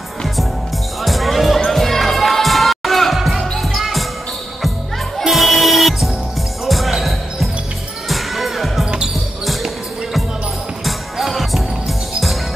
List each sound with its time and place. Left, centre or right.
1.0 s music: centre
5.2 s music: centre
6.6 s basketball bounce: centre
8.1 s music: centre
8.8 s basketball bounce: centre
10.9 s music: centre